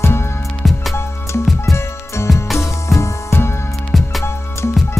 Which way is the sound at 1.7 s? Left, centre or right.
Left.